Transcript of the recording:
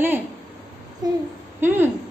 हम्म।